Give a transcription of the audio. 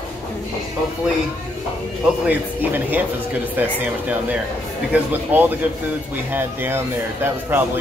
Hopefully it's even half as good as that sandwich down there, because with all the good foods we had down there, that was probably